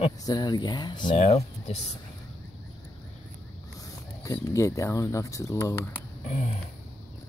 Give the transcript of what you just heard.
Is it out of gas? No, just couldn't get down enough to the lower.